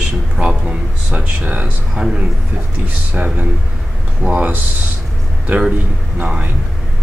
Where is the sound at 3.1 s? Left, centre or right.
Right.